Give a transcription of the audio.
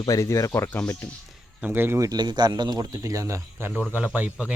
പരിധി വരെ കുറക്കാൻ പറ്റും. നമുക്ക് അതിൽ വീട്ടിലേക്ക് കറണ്ടൊന്നും കൊടുത്തിട്ടില്ല. എന്താ കറണ്ട് കൊടുക്കാനുള്ള പൈപ്പൊക്കെ.